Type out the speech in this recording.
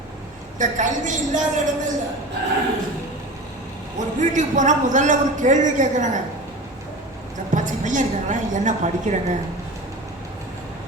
இந்த கல்வி இல்லாத இடமே இல்லை. ஒரு வீட்டுக்கு போனால் முதல்ல ஒரு கேள்வி கேட்குறாங்க, இந்த 10 பையன் இருக்காங்களா, என்ன படிக்கிறாங்க?